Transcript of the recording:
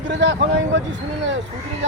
শুধরে যা, এখন আমি বলছি শুনে নে, শুধরে যা।